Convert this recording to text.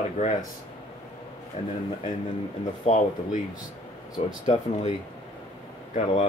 Of grass, and then in the fall with the leaves. So it's definitely got a lot.